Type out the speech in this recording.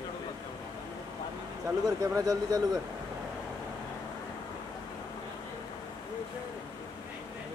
चालू कर कैमरा, जल्दी चालू कर।